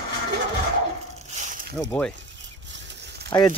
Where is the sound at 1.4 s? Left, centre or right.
Right.